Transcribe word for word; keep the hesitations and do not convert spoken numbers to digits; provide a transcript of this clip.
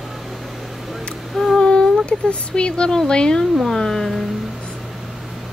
Oh, look at the sweet little lamb ones.